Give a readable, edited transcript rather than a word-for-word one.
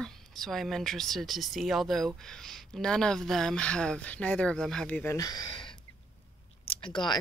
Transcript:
So I'm interested to see, although neither of them have even gotten